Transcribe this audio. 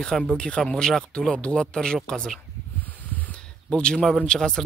Бөкейхан, Міржақып, Дулаттар жоқ қазір. Бұл 21 ғасыр.